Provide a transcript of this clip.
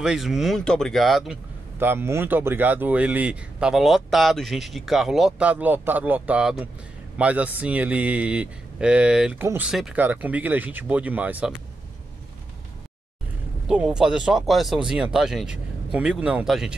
Vez, muito obrigado, tá? Muito obrigado. Ele tava lotado, gente, de carro, lotado, lotado, lotado. Mas assim, ele como sempre, cara, comigo ele é gente boa demais, sabe? Então, vou fazer só uma correçãozinha, tá, gente? Comigo não, tá, gente?